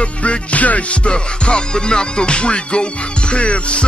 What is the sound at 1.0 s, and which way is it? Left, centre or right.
Music, left.